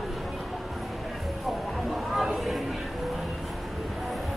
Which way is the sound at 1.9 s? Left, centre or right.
Centre.